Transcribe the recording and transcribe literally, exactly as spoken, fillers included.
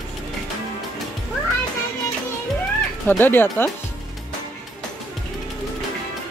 Ada di atas.